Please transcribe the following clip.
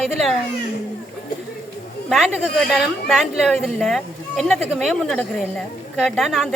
இதில் பேண்டுக்கு கேட்டாலும் பேண்டில் இது இல்லை, என்னத்துக்குமே முன்னெடுக்கிற இல்லை. கேட்டால் நான்.